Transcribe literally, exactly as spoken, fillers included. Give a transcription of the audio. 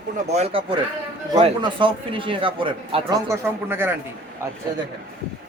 সম্পূর্ণ বয়েল কাপড়ের, সম্পূর্ণ সফট ফিনিশিং এর কাপড়ের, আচ্ছা, রং সম্পূর্ণ গ্যারান্টি। আচ্ছা। দেখেন।